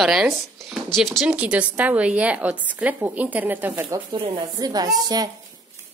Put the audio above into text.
Florence. Dziewczynki dostały je od sklepu internetowego, który nazywa się.